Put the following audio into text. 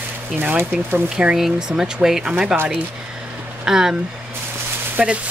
You know, I think from carrying so much weight on my body. But it's